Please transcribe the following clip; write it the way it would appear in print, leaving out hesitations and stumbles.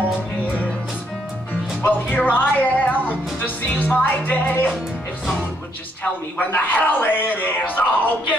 Is. Well, here I am to seize my day. If someone would just tell me when the hell it is. Oh, give